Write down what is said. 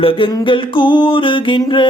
உலகங்கள் கூறுகின்ற.